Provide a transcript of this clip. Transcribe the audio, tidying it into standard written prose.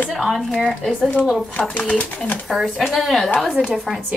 Is it on here? There's like a little puppy in a purse. Oh, no, no, no, that was a different series.